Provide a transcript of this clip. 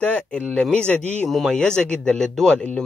الميزة دي مميزة جدا للدول اللي.